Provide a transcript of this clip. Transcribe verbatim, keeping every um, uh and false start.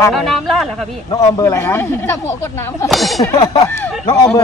เอาน้ำราดเหรอคะพี่ น้องออมเบอร์อะไรนะ จับหัวกดน้ำค่ะ น้องออมเบอร์